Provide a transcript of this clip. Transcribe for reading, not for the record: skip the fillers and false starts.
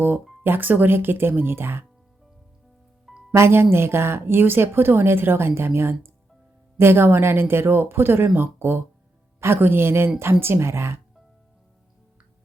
약속을 했기 때문이다. 만약 내가 이웃의 포도원에 들어간다면 내가 원하는 대로 포도를 먹고 바구니에는 담지 마라.